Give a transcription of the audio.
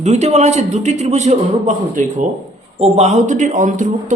দুইতে বলা হয়েছে দুটি ত্রিভুজের অনুরূপ বাহুর দৈর্ঘ্য ও বাহু দুটির অন্তর্ভুক্ত।